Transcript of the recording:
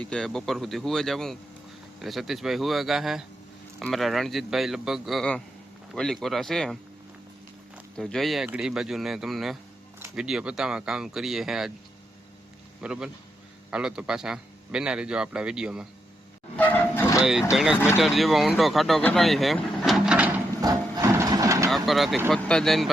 કે બપોર સુધી હુવે જવું, એટલે સતીશભાઈ હુવે ગયા હે. અમારા રણજીતભાઈ લગભગ ઓલી કોરા છે. તો જોઈએ આગળ એ બાજુને તમને વિડીયો બતાવવા કામ કરીએ હે આજ, બરોબર. હાલો તો પાછા બન્યા રહેજો આપણા વિડીયોમાં. તો ભાઈ 3 મીટર જેવો ઊંડો ખાડો કરાય છે. આ કોરાથી ખોદતા જઈને.